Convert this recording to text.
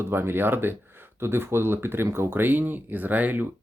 мільярди. Туди входила підтримка Україні, Ізраїлю.